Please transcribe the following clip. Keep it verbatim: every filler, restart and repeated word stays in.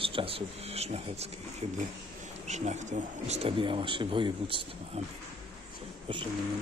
Z czasów szlacheckich, kiedy szlachta ustawiała się województwami poszczególnymi.